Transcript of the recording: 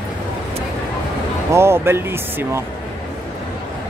Oh, bellissimo.